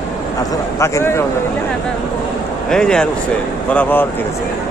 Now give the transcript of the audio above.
আর তো কাকে নিতে পারবে না। এই যে আর উঠছে বরাবর ঠিক আছে।